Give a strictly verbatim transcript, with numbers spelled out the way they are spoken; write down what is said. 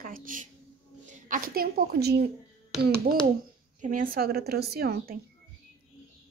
Abacate. Aqui tem um pouco de umbu que a minha sogra trouxe ontem.